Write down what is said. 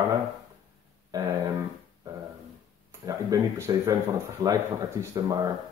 En ja, ik ben niet per se fan van het vergelijken van artiesten, maar.